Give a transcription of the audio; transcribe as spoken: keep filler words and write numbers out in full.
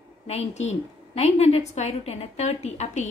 Nineteen. Nine hundred square root என்ன? Thirty. அப்படி.